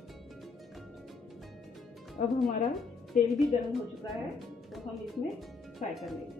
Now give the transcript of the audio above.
अब हमारा तेल भी गर्म हो चुका है, तो हम इसमें फ्राई कर लेंगे।